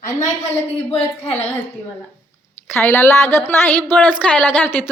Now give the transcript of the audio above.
आणि नाही खाल्लं की ही बळच खायला घालते मला. खायला लागत नाही, बळच खायला घालते.